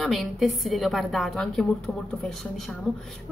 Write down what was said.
Ovviamente stile leopardato, anche molto molto fashion, diciamo.